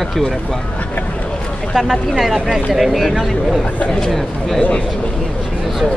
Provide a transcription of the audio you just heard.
A che ora qua? E stamattina era presto, erano le 9.